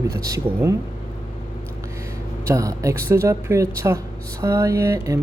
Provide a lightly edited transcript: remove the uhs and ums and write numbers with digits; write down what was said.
이다 치고, 자, x좌표의 차 4의 n.